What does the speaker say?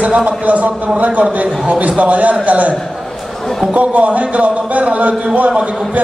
Ammattilaisottelun rekordin omistava järkäle. Kun koko on henkilöauton verran, löytyy voimakin, kun.